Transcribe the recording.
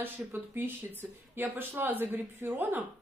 Нашей подписчицы. Я пошла за гриппфероном.